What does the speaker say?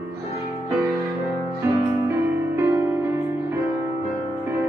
(no speech)